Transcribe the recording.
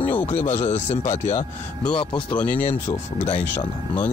Nie ukrywa, że sympatia była po stronie Niemców, Gdańszczan. No.